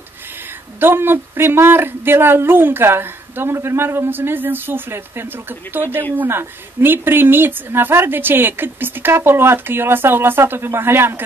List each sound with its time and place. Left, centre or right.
0.7 s speech: right